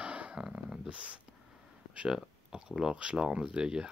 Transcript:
Biz o'sha Oqbuloq qishlog'imizdagi.